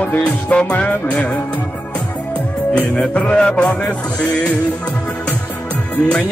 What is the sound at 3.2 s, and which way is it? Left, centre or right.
A man's voice, centre.